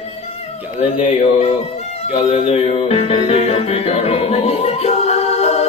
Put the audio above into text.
Galileo, Galileo, Galileo Figaro.